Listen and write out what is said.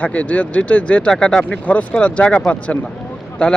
থাকে, যে টাকাটা আপনি খরচ করার জায়গা পাচ্ছেন না, তাহলে।